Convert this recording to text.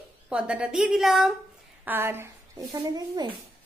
পর্দাটা দিয়ে দিলাম। আর এখানে দেখবে।